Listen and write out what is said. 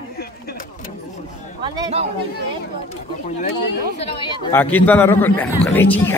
Aquí está el arroz con leche, hija.